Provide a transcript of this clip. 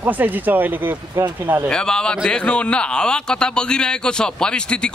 कसले जित्छ अहिलेको यो grand finale? ए बाबा, देख्नुहुन्न हावा कता बगिरहेको छ, परिस्थिति।